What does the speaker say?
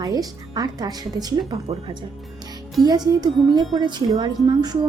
পায়েস, আর তার সাথে ছিল পাঁপড় ভাজা। কিয়া যেহেতু ঘুমিয়ে পড়েছিল আর হিমাংশু।